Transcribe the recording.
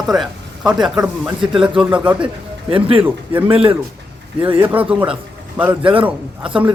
కాబట్టి అక్కడ మంచి ఇంటలెక్చువల్ ఉన్నారు కాబట్టి ఎంపీలు, ఎమ్మెల్యేలు, ఏ ప్రభుత్వం కూడా మరి జగన్ అసెంబ్లీ.